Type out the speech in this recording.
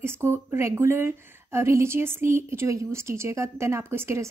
इसको regular religiously जो है यूज़ कीजिएगा, then आपको इसके।